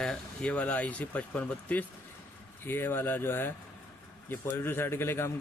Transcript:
ये वाला IC 5532, ये वाला जो है ये पॉजिटिव साइड के लिए काम।